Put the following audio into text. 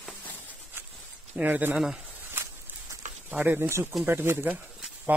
నేనైతే నాన్న పాడేరు నుంచి హుకుంపేట మీదుగా.